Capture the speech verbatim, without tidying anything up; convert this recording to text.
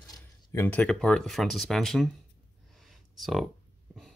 You're gonna take apart the front suspension. So.